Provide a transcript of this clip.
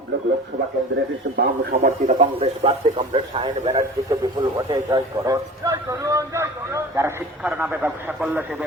লোকসভা কেন্দ্রের বাম সমর্থিত কংগ্রেস প্রার্থী কমরেড সায়ন ব্যানার্জিকে বিপুল ভোটে জয় করুন। যারা শিক্ষার নামে ব্যবসা করলো সে।